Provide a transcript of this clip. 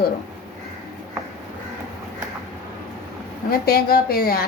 வரும். தேங்காய்.